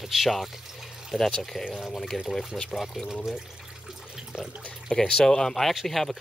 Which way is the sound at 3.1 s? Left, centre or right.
Centre.